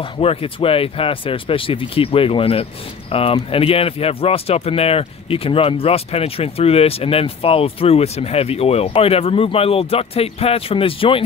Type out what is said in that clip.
Work its way past there, especially if you keep wiggling it. And again, if you have rust up in there, you can run rust penetrant through this and then follow through with some heavy oil. All right, I've removed my little duct tape patch from this joint